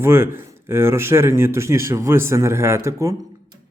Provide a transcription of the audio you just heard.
В розширенні, точніше, в синергетику.